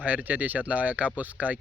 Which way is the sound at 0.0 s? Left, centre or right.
Right.